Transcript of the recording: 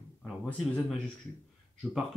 Alors voici le Z majuscule. Je pars.